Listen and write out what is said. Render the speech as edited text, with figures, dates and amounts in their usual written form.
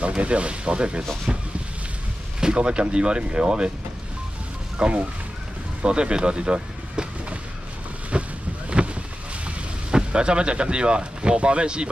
人加点的，大块白带。你讲欲咸猪肉，你毋给我卖，敢有？大块白带伫佗？来，啥物食咸猪肉？500免400。